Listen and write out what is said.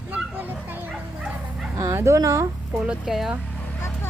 Nagpulot tayo ng mga bato. Ah, doon oh. Pulot kayo. Opo.